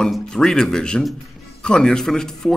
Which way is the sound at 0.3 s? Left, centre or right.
Centre.